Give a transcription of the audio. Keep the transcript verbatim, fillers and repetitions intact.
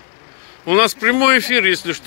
У нас прямой эфир, если что.